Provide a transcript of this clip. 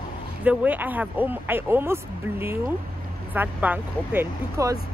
The way I almost blew that bank open because